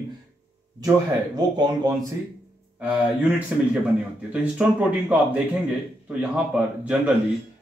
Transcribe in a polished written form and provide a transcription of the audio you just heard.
जो है वो कौन कौन सी यूनिट से मिलकर बनी होती है। तो हिस्टोन प्रोटीन को आप देखेंगे तो यहां पर जनरली